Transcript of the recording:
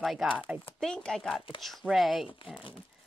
I got. I think I got a tray and